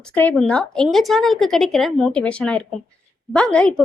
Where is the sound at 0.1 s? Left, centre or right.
Centre.